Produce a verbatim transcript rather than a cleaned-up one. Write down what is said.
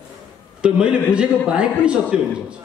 त मैले बुझेको बाहेक पनि सत्य हुनसक्छ।